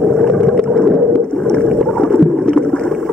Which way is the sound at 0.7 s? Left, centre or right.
Centre.